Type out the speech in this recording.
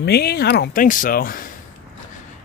Me? I don't think so.